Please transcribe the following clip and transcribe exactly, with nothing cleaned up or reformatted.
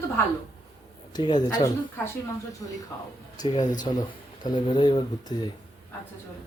ভালো। আর ঠিক আছে চল। শুধু খাসির মাংস ঝোলই খাওয়াবো। ঠিক আছে চলো তাহলে বেরোই, এবার ঘুরতে যাই। আচ্ছা চলো।